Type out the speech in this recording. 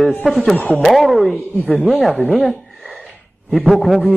Z poczuciem humoru i wymienia, wymienia. I Bóg mówi,